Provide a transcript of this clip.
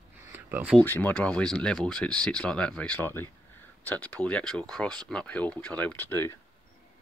But unfortunately my driveway isn't level, so it sits like that very slightly. So I had to pull the axle across and uphill, which I was able to do.